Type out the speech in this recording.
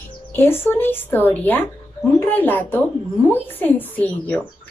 Es una historia, un relato muy sencillo.